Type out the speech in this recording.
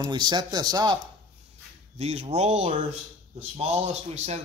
When we set this up, these rollers, the smallest we set